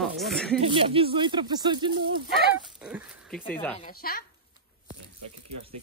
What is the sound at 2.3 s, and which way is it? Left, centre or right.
Speech, centre.